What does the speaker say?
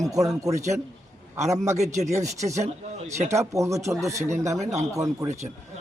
নামকরণ করেছেন। আরামবাগের যে রেল স্টেশন সেটা প্রফুল্লচন্দ্র সেনের নামে নামকরণ করেছেন।